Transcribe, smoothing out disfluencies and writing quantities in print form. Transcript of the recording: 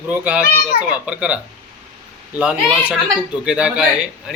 पूर्वक हा दुधाचा वापर करा. लहान मुलांसाठी खूप धोकेदायक आहे आणि.